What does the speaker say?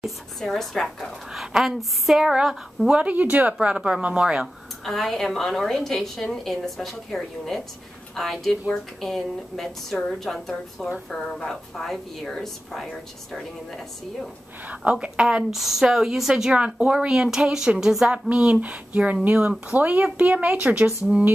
Sarah Stracco. And Sarah, what do you do at Brattleboro Memorial? I am on orientation in the special care unit. I did work in med-surg on third floor for about 5 years prior to starting in the SCU. Okay, and so you said you're on orientation. Does that mean you're a new employee of BMH or just new?